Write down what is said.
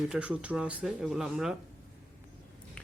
দুইটা সূত্র আছে, এগুলো আমরা।